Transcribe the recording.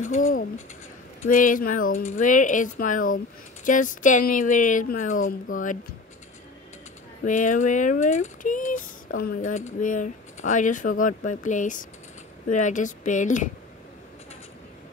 Home. Where is my home? Where is my home? Just tell me where is my home, God. Where, please? Oh my God, where? I just forgot my place. Where I just built.